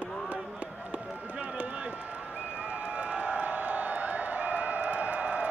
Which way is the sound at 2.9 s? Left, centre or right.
Right.